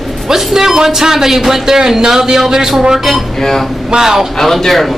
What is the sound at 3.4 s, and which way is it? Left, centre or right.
Speech, centre.